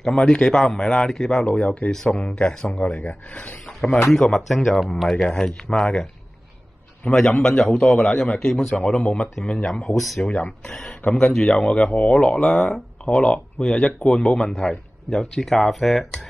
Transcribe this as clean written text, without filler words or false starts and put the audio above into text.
咁啊呢幾包唔係啦，呢幾包老友記送嘅，送過嚟嘅。咁啊呢個蜜精就唔係嘅，係姨媽嘅。咁啊飲品就好多噶啦，因為基本上我都冇乜點樣飲，好少飲。咁跟住有我嘅可樂啦，可樂每日一罐冇問題，有支咖啡。